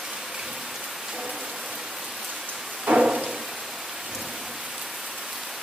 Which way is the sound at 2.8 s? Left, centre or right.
Right.